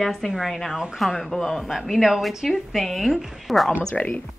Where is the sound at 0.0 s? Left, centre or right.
Centre.